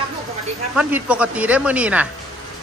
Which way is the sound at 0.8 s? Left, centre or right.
Centre.